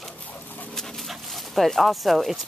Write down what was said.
But also, it's